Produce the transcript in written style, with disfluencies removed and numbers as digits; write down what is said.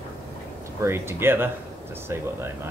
to breed together to see what they make.